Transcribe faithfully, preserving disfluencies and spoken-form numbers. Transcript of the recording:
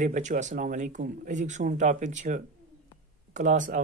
बच्चों, अस्सलाम वालेकुम। अज़िक सोन टॉपिक क्लास।